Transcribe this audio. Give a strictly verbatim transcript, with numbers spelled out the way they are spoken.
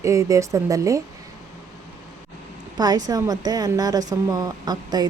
ಈ ದೇವಸ್ಥಾನದಲ್ಲಿ. ಪಾಯಸ ಮತ್ತು ಅನ್ನ ರಸಮ್ ಆಗ್ತಾ.